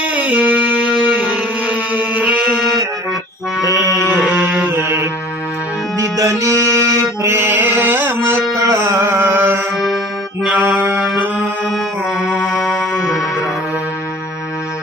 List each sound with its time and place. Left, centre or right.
0.1 s music: right
4.1 s music: centre
4.7 s music: right
6.0 s music: right
8.6 s music: right
9.7 s accordion: centre
11.7 s music: centre